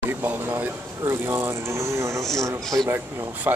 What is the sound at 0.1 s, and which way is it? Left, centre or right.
Speech, right.